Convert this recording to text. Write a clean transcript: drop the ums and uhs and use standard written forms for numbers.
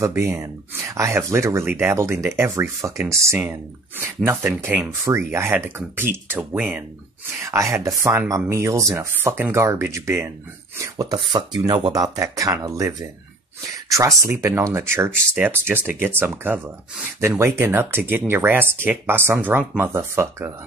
Been. I have literally dabbled into every fucking sin. Nothing came free. I had to compete to win. I had to find my meals in a fucking garbage bin. What the fuck you know about that kind of living? Try sleeping on the church steps just to get some cover. Then waking up to getting your ass kicked by some drunk motherfucker.